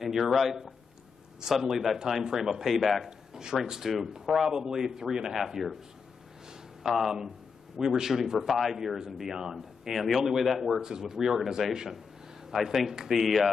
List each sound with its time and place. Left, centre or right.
0.0 s speech: centre
3.1 s speech: centre
6.8 s speech: centre
9.9 s speech: centre
10.8 s speech: centre